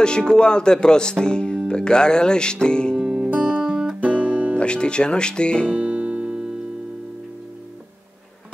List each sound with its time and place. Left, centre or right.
0.0 s speech: centre
3.0 s music: centre
3.3 s music: right
4.6 s speech: centre
5.7 s music: right